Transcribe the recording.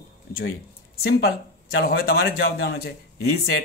જોઈએ. સિમ્પલ. ચાલો, હવે તમારે જ જવાબ દેવાનો છે. He sat.